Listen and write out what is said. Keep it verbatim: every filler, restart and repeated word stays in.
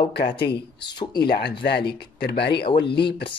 ئەو کاتەی سئل عن ذلك، دەربارەی ئەوە لێی.